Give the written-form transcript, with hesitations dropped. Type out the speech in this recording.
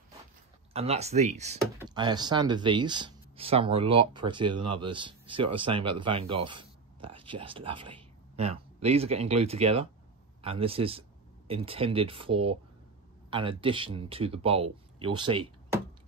And that's these. I have sanded these. Some are a lot prettier than others. See what I was saying about the Van Gogh? That's just lovely. Now, these are getting glued together, and this is intended for an addition to the bowl. You'll see.